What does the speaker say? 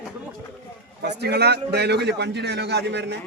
First നിങ്ങളെ ഡയലോഗില്ലേ, punch dialogue ആദ്യം വരണേ.